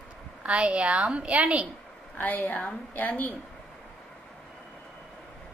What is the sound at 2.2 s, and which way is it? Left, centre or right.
A woman's voice, left.